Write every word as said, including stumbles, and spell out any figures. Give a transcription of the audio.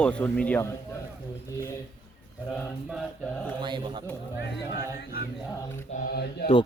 สุดมีเดียม ไม่บ่ครับ ตัว